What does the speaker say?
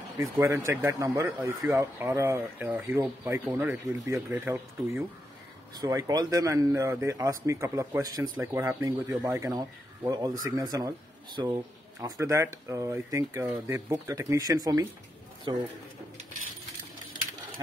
Please go ahead and check that number. If you are a Hero bike owner, it will be a great help to you. So I called them and they asked me a couple of questions like what happening with your bike and all the signals and all. So after that, I think they booked a technician for me. So.